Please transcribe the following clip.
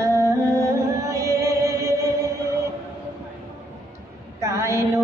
ย กาย